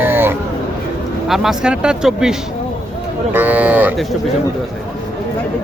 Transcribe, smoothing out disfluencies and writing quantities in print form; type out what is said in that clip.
আর মাঝখানেরটা 24, 23-24-এর মধ্যে আছে।